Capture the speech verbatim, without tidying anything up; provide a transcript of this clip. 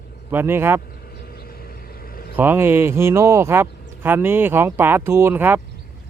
วันนี้ครับ ของเอฮีโน่ครับ คันนี้ของป๋าทูนครับ